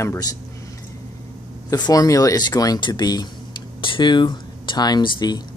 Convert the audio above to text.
Numbers. The formula is going to be 2 times the